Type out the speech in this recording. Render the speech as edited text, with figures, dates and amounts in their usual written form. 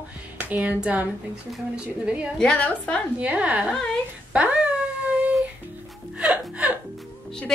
And thanks for coming and shooting the video. Yeah, that was fun. Yeah. Bye. Bye. She